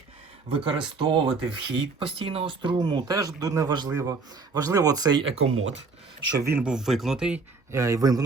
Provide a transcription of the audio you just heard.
Використовувати вхід постійного струму теж дуже важливо. Важливо цей eco mode, щоб він був вимкнутий.